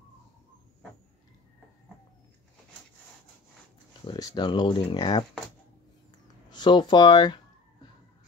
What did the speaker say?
So it's downloading app. So far,